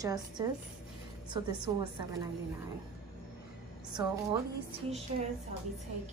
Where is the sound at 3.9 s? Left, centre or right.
Centre.